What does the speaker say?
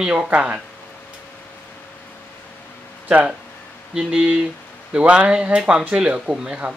มีโอกาส จะ ยินดีหรือว่าให้ความช่วยเหลือกลุ่มไหมครับ